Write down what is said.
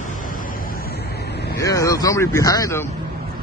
Yeah, there's somebody behind him.